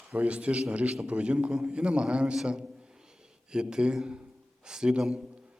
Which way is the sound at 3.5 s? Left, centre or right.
Centre.